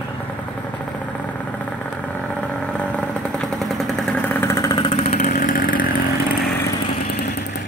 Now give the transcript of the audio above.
(no speech)